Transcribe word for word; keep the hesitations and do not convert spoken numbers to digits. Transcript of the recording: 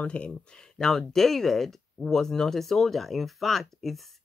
Him. Now, David was not a soldier. In fact, it's